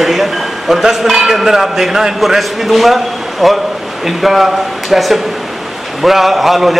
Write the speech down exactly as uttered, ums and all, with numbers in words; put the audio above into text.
है और दस मिनट के अंदर आप देखना, इनको रेस्ट भी दूंगा और इनका कैसे बुरा हाल हो जाए।